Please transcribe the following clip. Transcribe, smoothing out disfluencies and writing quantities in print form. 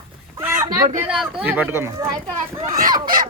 ఇది పట్టుకోమ్మా.